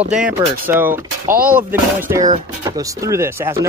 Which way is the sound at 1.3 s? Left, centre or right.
Right.